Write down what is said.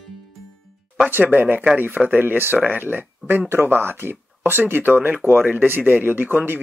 Pace e bene, cari fratelli e sorelle, bentrovati. Ho sentito nel cuore il desiderio di condividere